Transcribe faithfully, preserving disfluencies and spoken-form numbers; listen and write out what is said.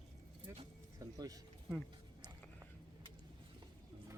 Santosh. ಹ್ಞೂ.